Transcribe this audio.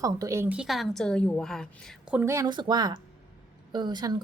ของตัวเองที่กำลังเจออยู่อะค่ะ คุณก็ยังรู้สึกว่า เออ ฉัน